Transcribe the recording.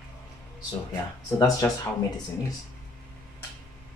So yeah, so that's just how medicine is.